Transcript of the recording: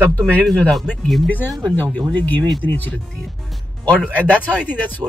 तब तो मैंने भी सोचा था मैं गेम डिजाइनर बन जाऊंगा, मुझे गेमें इतनी अच्छी लगती है। और that's how I think that's.